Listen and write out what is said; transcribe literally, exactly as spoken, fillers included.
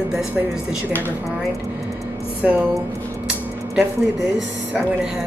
The best flavors that you can ever find. So definitely this. I'm gonna have.